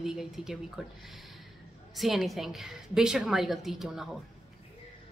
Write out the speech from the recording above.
दी गई थी कि we could say anything, बेशक हमारी गलती क्यों ना हो।